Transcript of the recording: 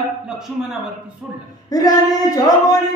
लक्ष्मणावरती सोडलं. राणी चौमणी.